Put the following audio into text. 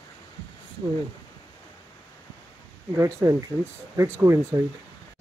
So that's the entrance. Let's go inside.